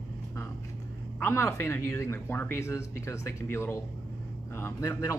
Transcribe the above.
I'm not a fan of using the corner pieces because they can be a little, they don't